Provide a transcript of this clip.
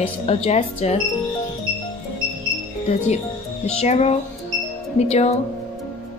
Adjust the deep, the shallow, middle.